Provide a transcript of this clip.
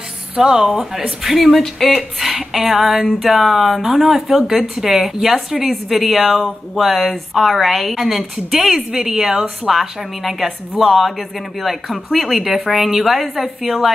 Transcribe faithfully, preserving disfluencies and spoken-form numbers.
So that is pretty much it. And um, I don't know, I feel good today. Yesterday's video was all right. And then today's video slash, I mean, I guess vlog is gonna be like completely different. You guys, I feel like